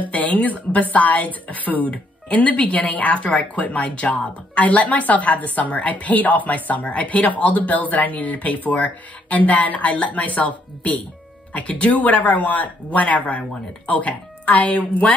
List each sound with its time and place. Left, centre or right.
0.1 s speech: left